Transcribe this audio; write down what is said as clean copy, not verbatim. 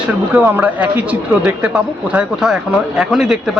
বুকেও আমরা একই চিত্র দেখতে পাবো। কোথায় কোথাও এখনই দেখতে।